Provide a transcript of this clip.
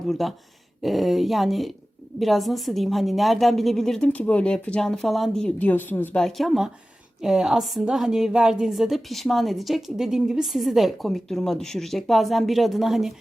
Burada. Yani biraz nasıl diyeyim, hani nereden bilebilirdim ki böyle yapacağını falan diyorsunuz belki ama aslında hani verdiğinizde de pişman edecek. Dediğim gibi sizi de komik duruma düşürecek. Bazen bir adına hani.